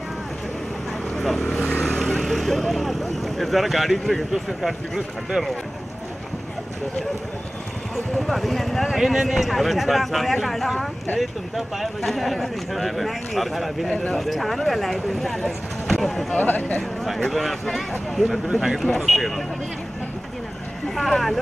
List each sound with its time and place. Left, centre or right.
1.1 s vehicle: centre
1.9 s speech: centre
7.9 s speech: centre
13.8 s speech: centre
14.1 s speech: centre
16.3 s speech: left
17.3 s speech: centre
20.9 s speech: centre